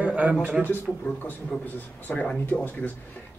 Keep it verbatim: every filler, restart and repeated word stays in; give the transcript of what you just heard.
Um, ask you just for broadcasting purposes? Sorry, I need to ask you this.